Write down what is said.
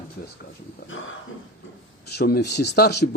Скажімо так. Що ми всі старші.